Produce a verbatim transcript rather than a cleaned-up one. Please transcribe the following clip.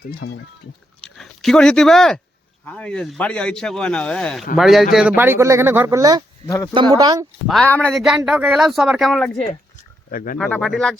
কি করছিস তুই বে? আমি বাড়ি যাওয়ার ইচ্ছা করে না। বাড়ি যাচ্ছি, বাড়ি করলে এখানে ঘর করলে তাম্বু টাং। ভাই, আমরা যে গ্যাংটকে গেলাম, সবার কেমন লাগছে? ফাটাফাটি লাগছে।